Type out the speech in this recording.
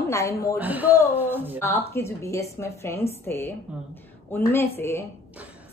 9 more to go. आपके जो BS में फ्रेंड्स थे, उनमें से।